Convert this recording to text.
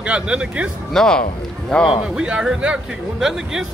Got nothing against it. No, no. We out here now kicking. Nothing against.